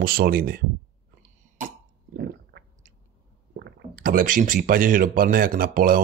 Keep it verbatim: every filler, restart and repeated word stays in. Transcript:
Mussolini. A v lepším případě, že dopadne jak Napoleon.